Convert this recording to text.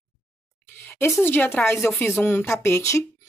Esses dias atrás eu fiz um tapete.